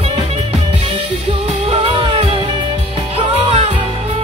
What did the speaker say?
She's gonna.